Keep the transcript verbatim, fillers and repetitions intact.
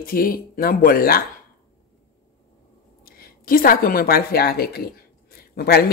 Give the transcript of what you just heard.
Mete nan bòl la. Kisa ke mwen pral fè avèk li? Mwen pral.